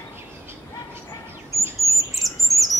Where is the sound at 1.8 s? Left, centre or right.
Right.